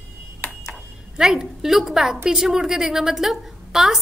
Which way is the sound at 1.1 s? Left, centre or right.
Centre.